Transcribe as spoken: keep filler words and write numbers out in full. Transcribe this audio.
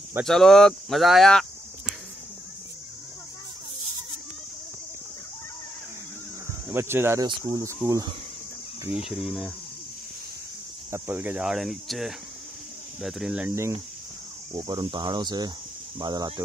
बच्चा लोग मज़ा आया। बच्चे जा रहे हैं school school. Tree श्री में एप्पल के झाड़ है नीचे, बेहतरीन लैंडिंग, ऊपर उन पहाड़ों से बादल आते।